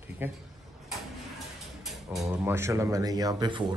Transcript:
ठीक है। और माशाल्लाह मैंने यहाँ पे 4